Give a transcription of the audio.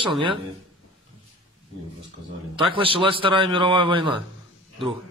Нет? Нет. Мне уже сказали. Так началась Вторая мировая война, друг.